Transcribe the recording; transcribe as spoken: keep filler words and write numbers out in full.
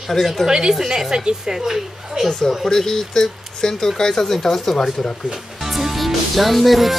ありがとうございました。これですね、さっき言ってたやつ。そうそう、これ引いて戦闘介さずに倒すと割と楽。チャンネル。